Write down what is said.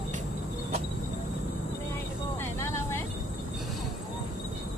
ไหนน่ารักไหม